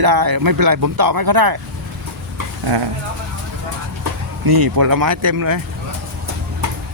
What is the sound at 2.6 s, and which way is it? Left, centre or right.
Speech, right.